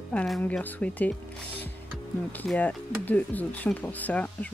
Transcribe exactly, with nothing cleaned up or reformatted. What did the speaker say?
à la longueur souhaitée. Donc il y a deux options pour ça. Je